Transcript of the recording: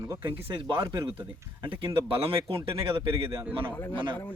కంకి సైజ్ బాగా పెరుగుతుంది. అంటే కింద బలం ఎక్కువ ఉంటేనే కదా పెరిగేది. మన మన.